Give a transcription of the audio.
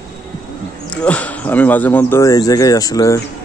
আমি মাঝে মধ্যে এই জায়গায় আসলে।